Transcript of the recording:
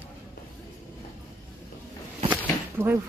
Je pourrais vous